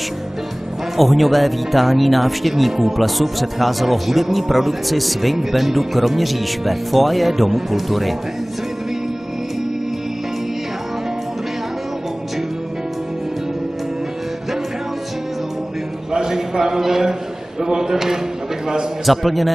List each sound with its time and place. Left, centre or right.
0.9 s speech: centre
16.1 s a sound: centre
17.6 s a man's voice: centre
19.0 s speech: centre